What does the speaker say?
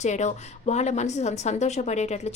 చేయడం, వాళ్ళ మనసు సంతోషపడేటట్లు.